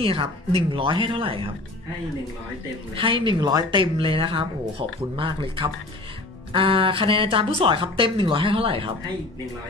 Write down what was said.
ครับ100ให้เท่าไหร่ครับ ให้100เต็มเลย ให้100เต็มเลยนะครับโอ้ขอบคุณมากเลยครับ คะแนนอาจารย์ผู้สอนครับเต็ม100ให้เท่าไหร่ครับ ให้100